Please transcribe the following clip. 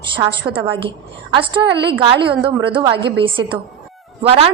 ಶಾಶ್ವತವಾಗಿ. ಅಷ್ಟರಲ್ಲಿ ಗಾಳಿಯೊಂದು ಮೃದುವಾಗಿ ಬೀಸಿತು.